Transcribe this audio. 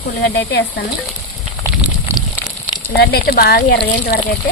ఉల్లిగడ్డ అయితే వేస్తాను. ఉల్లిగడ్డ అయితే బాగా ఎర్రగేంత వరకు అయితే.